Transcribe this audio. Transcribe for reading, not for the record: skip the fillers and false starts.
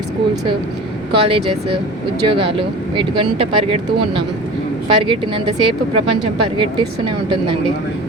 Schools, colleges, ఉద్యోగాలు వీటి వెంట పరిగెడుతూ ఉన్నాము. పరిగెట్టినంతసేపు ప్రపంచం పరిగెట్టిస్తూనే ఉంటుందండి.